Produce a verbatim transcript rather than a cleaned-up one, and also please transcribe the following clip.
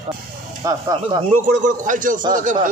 খা, খা, খা। গুঁড়ো করে করে খাইছে ওষুধ।